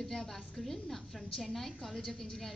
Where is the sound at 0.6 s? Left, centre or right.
Centre.